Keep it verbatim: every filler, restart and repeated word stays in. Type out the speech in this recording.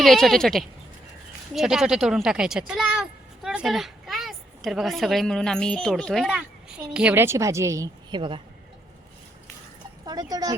छोटे छोटे छोटे छोटे तोडून टाकायच्यात. चला. तर बघा, सगळे मिळून आम्ही तोडतोय. घेवड्याची भाजी आहे ही. हे बघा. थोडं थोडं.